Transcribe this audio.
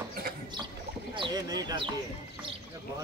ये नहीं डरती है।